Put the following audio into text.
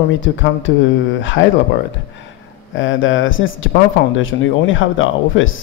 For me to come to Heidelberg. And since Japan Foundation, we only have the office.